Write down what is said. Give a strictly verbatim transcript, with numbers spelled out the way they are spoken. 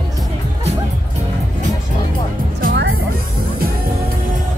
Char?